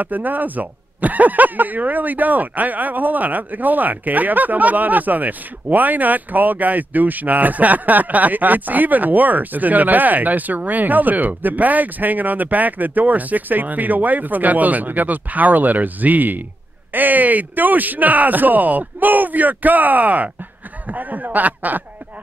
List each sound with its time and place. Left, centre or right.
0.0 s speech: right